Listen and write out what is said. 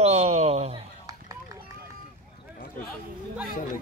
Oh. That was silly.